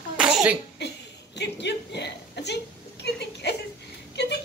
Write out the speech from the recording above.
Cing. Cute-cute-nya. Anjing, cutie, cutie.